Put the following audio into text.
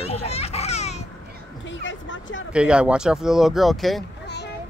Okay, you guys watch out. Okay, you guys watch out for the little girl, okay? Okay.